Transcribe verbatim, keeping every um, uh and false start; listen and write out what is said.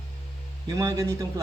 Yung mga ganitong